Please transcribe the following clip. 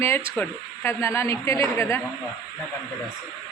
నేర్చుకోడు కదా నాన్న, నీకు తెలియదు కదా. దొంగ కనిపెట్టేస్తాడు.